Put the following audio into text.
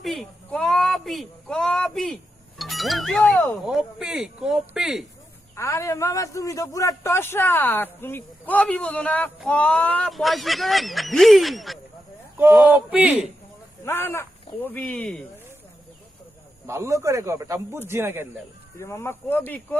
কবি কবি কবি বুঝছো? Copy copy. আরে মামা, তুমি তো পুরা টসা, তুমি কবি বোঝো না? ক বয়সী করে বি। কপি। না না, কবি। ভালো করে কবে, আমি বুঝছি না কেন। রে মামা, কবি।